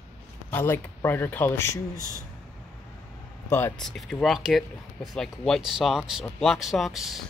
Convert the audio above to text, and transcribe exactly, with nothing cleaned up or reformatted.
I like brighter color shoes, but if you rock it with like white socks or black socks,